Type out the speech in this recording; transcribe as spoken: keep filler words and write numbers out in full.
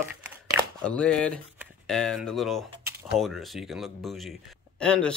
A lid and a little holder so you can look bougie. And a